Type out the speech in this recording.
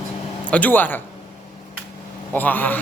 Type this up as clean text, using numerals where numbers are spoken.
હજુ વાર. ઓહા.